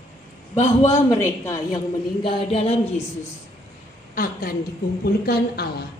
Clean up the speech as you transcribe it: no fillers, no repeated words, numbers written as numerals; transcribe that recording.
Bahwa mereka yang meninggal dalam Yesus akan dikumpulkan Allah.